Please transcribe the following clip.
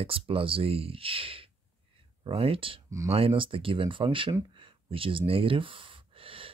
X plus h, right, minus the given function, which is negative.